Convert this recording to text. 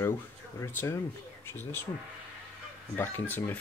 The return, which is this one. And back into my